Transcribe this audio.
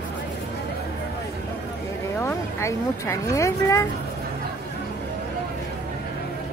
De León hay mucha niebla.